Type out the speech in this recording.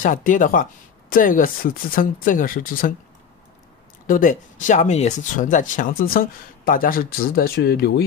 下跌的话，这个是支撑，这个是支撑，对不对？下面也是存在强支撑，大家是值得去留意。